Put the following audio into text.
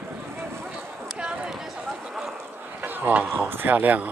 哇，好漂亮哦！